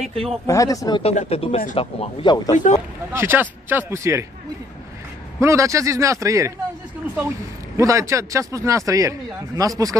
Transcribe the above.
Păi haideți să ne uităm câte dube sunt acum. Ia uitați. Și ce a spus ieri? Nu, dar ce a zis dumneavoastră ieri? Am zis că nu stau, uite. Nu, dar ce a spus dumneavoastră ieri? N-a spus că